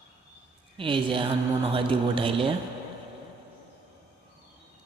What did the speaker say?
এই যে এখন মনে হয় দিব ঢাইলে।